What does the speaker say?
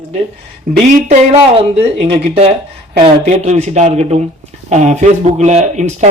டீட்டெயிலாக வந்து எங்ககிட்ட தியேட்டர் விசிட்டாக இருக்கட்டும், ஃபேஸ்புக்கில், இன்ஸ்டா.